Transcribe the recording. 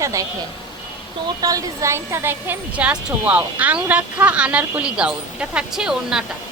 দেখেন টোটাল ডিজাইনটা দেখেন, just wow. Angrakha Anarkali gown. এটা থাকছে ওড়নাটা।